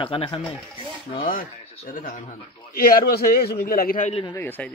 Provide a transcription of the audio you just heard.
ঢাকান এখানে। নহয়, ইয়াতে ঢাকানখন। এই আৰু আছে, এই চোন এইগিলা লাগি থাকিলে নাথাকে চাই।